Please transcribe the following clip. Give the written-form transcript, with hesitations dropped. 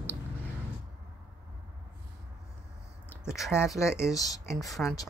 The traveler is in front